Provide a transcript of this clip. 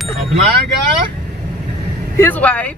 A blind guy? His wife.